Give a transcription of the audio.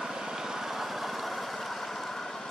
(no speech)